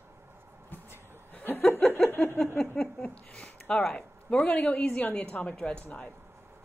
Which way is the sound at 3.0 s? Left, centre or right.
Left.